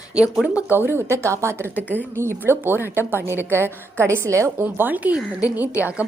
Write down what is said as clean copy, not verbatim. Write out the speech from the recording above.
என் குடும்ப கௌரவத்தை காப்பாத்துறதுக்கு நீ இவ்வளோ போராட்டம் பண்ணிருக்க, கடைசியில உன் வாழ்க்கையை வந்து நீ தியாகம்.